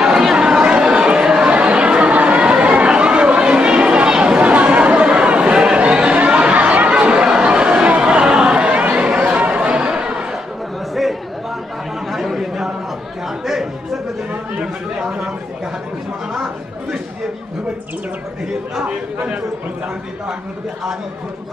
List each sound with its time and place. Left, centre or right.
0.0 s chatter: centre
0.4 s chatter: right
0.8 s a sound: right
1.5 s chatter: right
12.1 s chatter: centre